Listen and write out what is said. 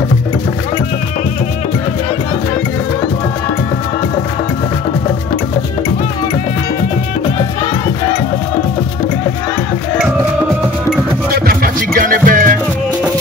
Tafatsi gã ɖe be.